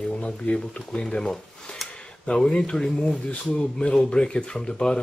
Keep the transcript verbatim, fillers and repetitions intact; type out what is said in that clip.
You will not be able to clean them off. Now we need to remove this little metal bracket from the bottom.